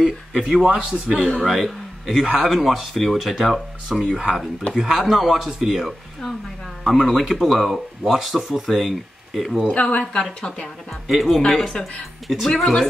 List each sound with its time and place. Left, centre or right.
0.4 s a man's voice: centre
1.1 s speech: left
1.4 s a man's voice: centre
4.7 s speech: centre
9.7 s speech: left
11.1 s speech: centre